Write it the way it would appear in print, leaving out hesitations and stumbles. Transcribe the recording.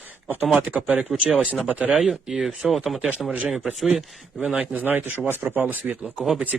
Автоматика переключилася на батарею, і все в автоматичному режимі працює, і ви навіть не знаєте, що у вас пропало світло. Кого би цікавило,